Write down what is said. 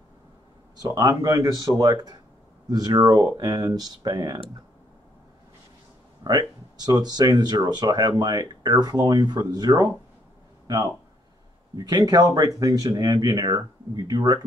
So I'm going to select the zero and span. All right, so it's saying the zero. So I have my air flowing for the zero. Now, you can calibrate the things in ambient air. We do recommend.